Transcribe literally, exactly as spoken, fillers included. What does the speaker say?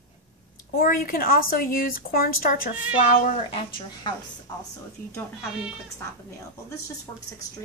Or you can also use cornstarch or flour at your house also if you don't have any Quick Stop available. This just works extremely